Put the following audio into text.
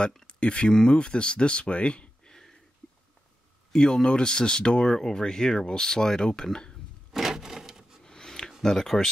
But if you move this this way, you'll notice this door over here will slide open. That, of course,